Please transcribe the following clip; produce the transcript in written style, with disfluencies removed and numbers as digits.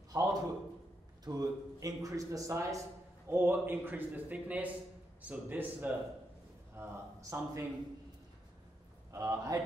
How to increase the size or increase the thickness. So this is something I